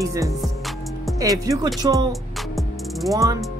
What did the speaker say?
If you control one